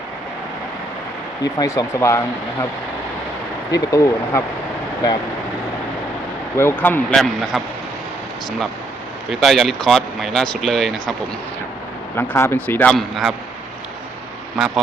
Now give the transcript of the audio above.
มีไฟส่องสว่างนะครับ ที่ประตูนะครับ แบบ Welcome Lamp นะครับ สำหรับ Toyota Yaris Cross ใหม่ล่าสุดเลยนะครับผม หลังคาเป็นสีดำนะครับ มาพร้อม